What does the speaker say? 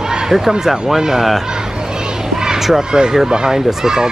Here comes that one truck right here behind us with all